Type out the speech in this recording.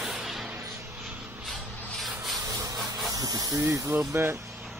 Hit the trees a little bit.